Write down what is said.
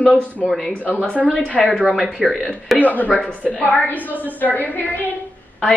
Most mornings, unless I'm really tired or on my period. What do you want for breakfast today? Well, aren't you supposed to start your period? I